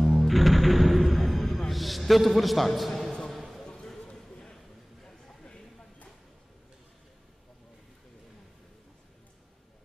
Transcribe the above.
Stilte voor de start.